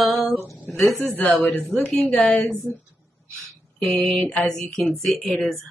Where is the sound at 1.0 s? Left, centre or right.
Left.